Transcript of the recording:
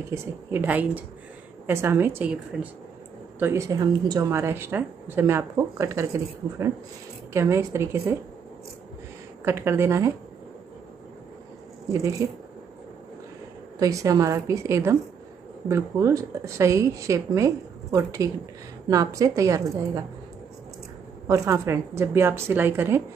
तरीके से ये 2.5 इंच ऐसा हमें चाहिए फ्रेंड्स। तो इसे हम जो हमारा एक्स्ट्रा है उसे मैं आपको कट करके दिखाऊँ फ्रेंड्स कि हमें इस तरीके से कट कर देना है। ये देखिए, तो इससे हमारा पीस एकदम बिल्कुल सही शेप में और ठीक नाप से तैयार हो जाएगा। और हाँ फ्रेंड, जब भी आप सिलाई करें।